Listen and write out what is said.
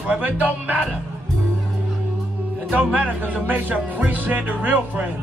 But it don't matter. It don't matter because it makes you appreciate the real friends.